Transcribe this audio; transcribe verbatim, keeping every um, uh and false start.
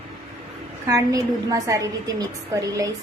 ખાંડને દૂધમાં સારી રીતે મિક્સ કરી લઈશું.